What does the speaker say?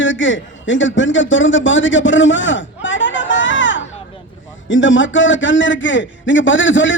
இருக்கு. எங்கள் பெண்கள் தொடர்ந்து பாதிக்கப்படணுமா? இந்த மக்களோட கண் இருக்கு. நீங்க பதில் சொல்லி.